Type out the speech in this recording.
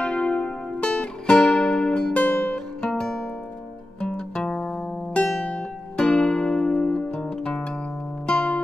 (no speech)